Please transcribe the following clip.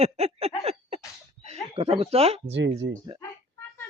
কথা বুঝছো? জি জি।